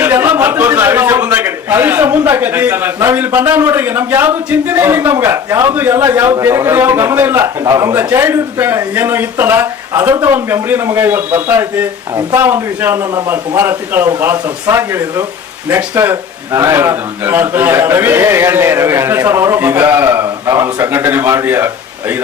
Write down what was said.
ಇದೆಲ್ಲ ಮರ್ತು ಬಿಟ್ಟಿದ್ದೇವೆ ನಾವು. ಆಯುಷ್ಯ ಮುಂದಾಕೈತಿ. ನಾವ್ ಇಲ್ಲಿ ಬಂದಾಗ ನೋಡ್ರಿ, ಈಗ ನಮ್ಗೆ ಯಾವ್ದು ಚಿಂತೆನೇ ಇಲ್ಲ. ನಮ್ಗ ಯಾವ್ದು ಎಲ್ಲ ಯಾವ ಬೇರೆ ಕಡೆ ಯಾವ ಗಮನ ಇಲ್ಲ. ನಮ್ದು ಚೈಲ್ಡ್ಹುಡ್ ಏನು ಇತ್ತಲ್ಲ, ಅದ್ರದ್ದು ಒಂದು ಮೆಮೊರಿ ನಮ್ಗೆ ಇವತ್ತು ಬರ್ತಾ ಐತಿ. ಇಂಥ ಒಂದು ವಿಷಯವನ್ನು ನಮ್ಮ ಕುಮಾರ ಅತ್ತಿಕಳ ಅವರು ಬಹಳ ಸೊಗಸಾಗಿ ಹೇಳಿದ್ರು. ನೆಕ್ಸ್ಟ್ ನಾನೇ ಹೇಳ್ತೇನೆ ಒಂದೆರಡು ಮಾತು. ರವಿ ಹೇಳಿ, ರವಿ ಹೇಳಿ. ಸರ್ ಅವರು. ಈಗ ನಾವು ಸಂಘಟನೆ ಮಾಡಿ 5.